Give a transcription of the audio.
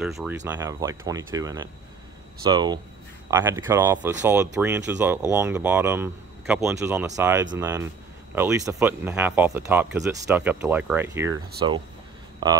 There's a reason I have like 22 in it. So I had to cut off a solid 3 inches along the bottom, a couple inches on the sides, and then at least a foot and a half off the top because it stuck up to like right here. So